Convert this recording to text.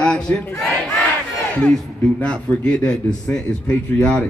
Action. Please do not forget that dissent is patriotic.